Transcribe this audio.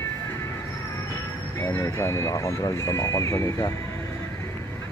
Ayan yung isa, hindi makakontrol, hindi pa makakontrol yung isa.